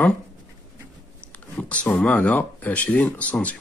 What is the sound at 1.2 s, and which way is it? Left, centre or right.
Speech, centre.